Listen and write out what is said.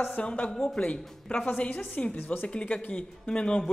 Da Google Play. Para fazer isso é simples, você clica aqui no menu.